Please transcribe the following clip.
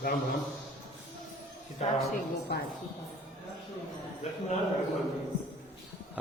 Ram Ram Sitaram. Sakshi Gopal. Lakshminarayan Hanumanji.